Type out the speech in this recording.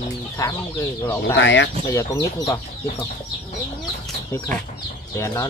Khám cái lỗ tai á. Bây giờ con nhức không con? Nhức không? Nhức ha. Thì anh nói.